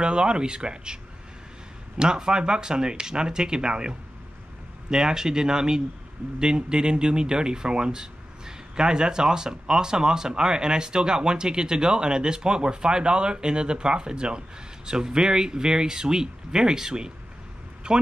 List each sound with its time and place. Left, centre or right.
0.0 s speech: right
2.0 s speech: centre